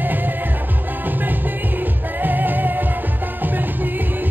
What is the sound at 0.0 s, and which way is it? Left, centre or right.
Music, right.